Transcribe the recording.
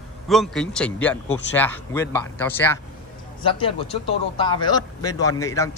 Gương kính chỉnh điện, cụp xe nguyên bản theo xe. Giá tiền của chiếc Toyota Vios bên Đoàn Nghị đang.